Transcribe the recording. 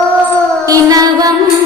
नवं।